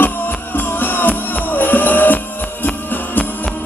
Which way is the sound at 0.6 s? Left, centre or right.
Left.